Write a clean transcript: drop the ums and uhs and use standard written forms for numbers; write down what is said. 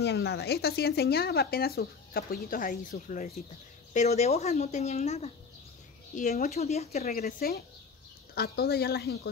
Nada. Esta sí enseñaba apenas sus capullitos ahí, sus florecitas, pero de hojas no tenían nada. Y en 8 días que regresé, a todas ya las encontré.